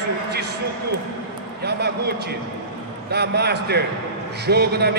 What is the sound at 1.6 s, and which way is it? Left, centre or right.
A man's voice, right.